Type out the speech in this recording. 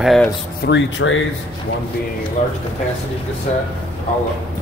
Has three trays, one being a large capacity cassette, all